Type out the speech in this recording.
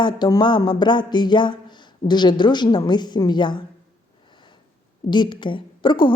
Тато, мама, брат і я, дуже дружна ми сім'я. Дітки, про кого